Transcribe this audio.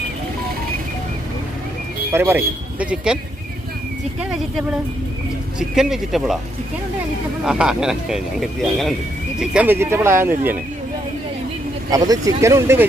പറ പറ, ഇത് chicken? Chicken vegetable. Chicken വെജിറ്റബിളാ? Chicken ഉണ്ട്, വെജിറ്റബിൾ. ആ, അങ്ങനെ ഞാൻ കരുതി അങ്ങനെ ഉണ്ട്. ചിക്കൻ വെജിറ്റബിൾ ആയെന്ന് കരുതിയാണ്. അപ്പോൾ ഇത് ചിക്കനുണ്ട്.